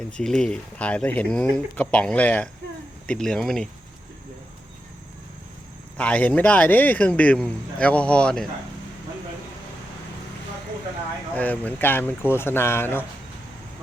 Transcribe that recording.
เป็นซีรีส์ถ่ายแล้วเห็นกระป๋องเลยอะติดเหลืองไหมนี่ ถ่ายเห็นไม่ได้เด้เครื่องดื่มแอลกอฮอล์เนี่ย มันเหมือน ว่าโฆษณาให้เขา เออเหมือนการเป็นโฆษณาเนาะ